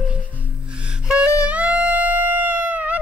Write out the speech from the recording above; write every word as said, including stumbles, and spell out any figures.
(no speech)